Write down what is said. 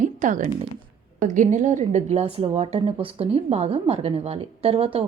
తాగండి. ఒక గిన్నెలో 2 గ్లాసుల వాటర్ని పోసుకొని బాగా మరగనివ్వాలి. తర్వాత.